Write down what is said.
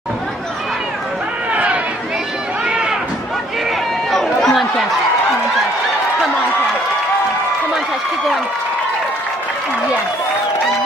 Come on, Cash. Come on, Cash. Come on, Cash. Come on, Cash. Keep going. Yes.